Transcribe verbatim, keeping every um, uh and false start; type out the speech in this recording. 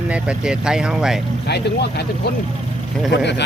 ในประเทศไทยเฮาไว้ ขายถึงว่าขายถึงคนคนก็ขาย.